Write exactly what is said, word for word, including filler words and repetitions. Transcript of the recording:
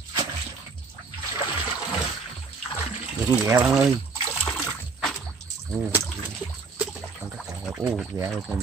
Đừng ghẹ bạn ơi. Ô, con cá kẹ, ô ghẹ rồi.